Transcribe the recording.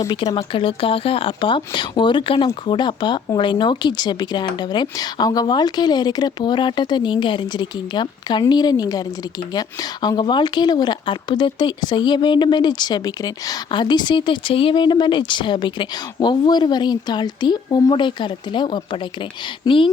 ஜெபிக்கிற மக்களுக்காக அப்பா ஒரு கணம் கூட அப்பா உங்களை நோக்கி ஜெபிக்கிற ஆண்டவரே, அவங்க வாழ்க்கையில் இருக்கிற போராட்டத்தை நீங்கள் அறிஞ்சிருக்கீங்க, கண்ணீரை நீங்கள் அறிஞ்சிருக்கீங்க. அவங்க வாழ்க்கையில் ஒரு அற்புதத்தை செய்ய வேண்டும் என்று ஜெபிக்கிறேன், அதிசயத்தை செய்ய வேண்டும் என்று ஜெபிக்கிறேன். ஒவ்வொருவரையும் தாழ்த்தி உம்முடைய கரத்தில் ஒப்படைக்கிறேன். நீங்கள்.